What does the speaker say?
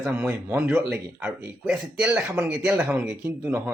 যাম মই মন্দিৰত লাগি। আৰু এই কৈ আছে তেল দেখাব নালাগে, তেল দেখাব নালাগে, কিন্তু নহয়।